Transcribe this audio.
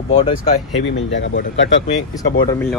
Border इसका heavy मिल जाएगा, border Cuttack में इसका बॉर्डर मिलने।